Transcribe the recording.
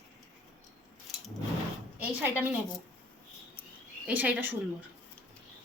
এই শাড়িটা আমি নেব, এই শাড়িটা সুন্দর।